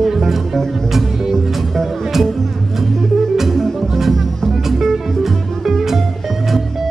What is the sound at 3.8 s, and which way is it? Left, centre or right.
Music, centre.